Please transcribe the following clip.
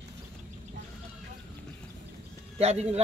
त्यहाँदेखि।